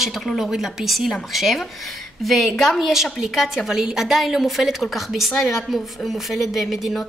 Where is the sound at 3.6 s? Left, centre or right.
Centre.